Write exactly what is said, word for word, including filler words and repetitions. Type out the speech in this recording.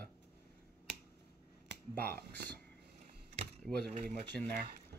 Box. It wasn't really much in there.